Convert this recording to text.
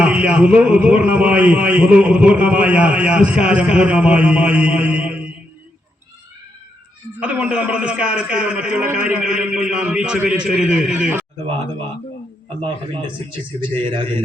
വുളൂ പൂർണ്ണമായി, വുളൂ പൂർണ്ണമായ നിസ്കാരം പൂർണ്ണമായി. അതുകൊണ്ട് നമ്മുടെ നിസ്കാരത്തിലോ മറ്റുള്ള കാര്യങ്ങളിലൊന്നും നാം വീഴ്ച വരുത്തരുത്. അഥവാ അള്ളാഹുവിന്റെ ശിക്ഷയ്ക്ക് വിധേയരാകുന്നു.